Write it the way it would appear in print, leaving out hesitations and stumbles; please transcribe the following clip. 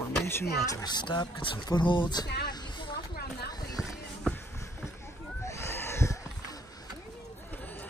Formation, watch our step, get some footholds.